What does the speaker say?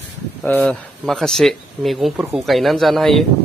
माखासे मैगंफोरखौ गायनानै जानो हायो।